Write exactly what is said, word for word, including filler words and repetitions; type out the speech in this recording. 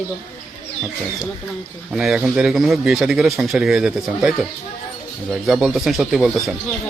আচ্ছা আচ্ছা, মানে এখন যেরকমই হোক বিয়ে শাদী করে সংসারী হয়ে যেতে চান, তাই তো? যাক, যা বলতেছেন সত্যি বলতেছেন। হ্যাঁ।